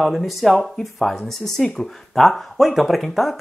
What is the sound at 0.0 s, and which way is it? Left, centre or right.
Speech, centre.